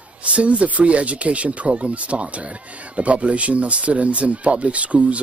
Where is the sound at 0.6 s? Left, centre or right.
Right.